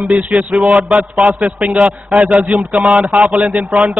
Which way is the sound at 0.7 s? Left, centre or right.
Centre.